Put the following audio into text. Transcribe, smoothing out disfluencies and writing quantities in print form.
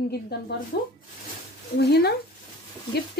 جدا برضو. وهنا جبت.